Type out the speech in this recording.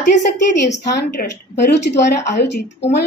Adyashakti દેવસ્થાન trust Bharuch દ્વારા આયોજિત ઉમલ.